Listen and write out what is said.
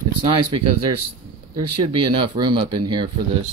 It's nice because there should be enough room up in here for this.